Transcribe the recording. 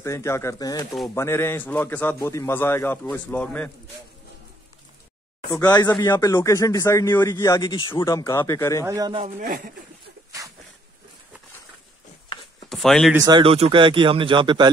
क्या करते हैं, तो बने रहे इस व्लॉग के साथ, बहुत ही मजा आएगा आपको इस व्लॉग में। तो गाइस अभी यहाँ पे लोकेशन डिसाइड नहीं हो रही कि आगे की शूट हम कहाँ पे करें। जाना हमने। तो फाइनली डिसाइड हो चुका है कि हमने जहाँ पे पहले।